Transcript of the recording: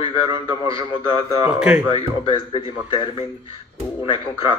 I verujem da možemo da obezbedimo termin u nekom kratkom.